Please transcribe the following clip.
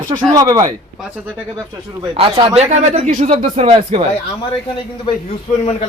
ব্যবসা শুরু হবে ভাই। 5000 টাকা ব্যবসা শুরু ভাই। আচ্ছা, বেকার ভাইদের কি সুযোগ দিচ্ছেন ভাই আজকে ভাই? ভাই, আমার এখানে কিন্তু ভাই হিউজ পরিমাণ।